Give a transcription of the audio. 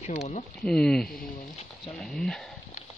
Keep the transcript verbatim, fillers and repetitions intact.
이렇게 먹었나? 음. 얘도 잘라.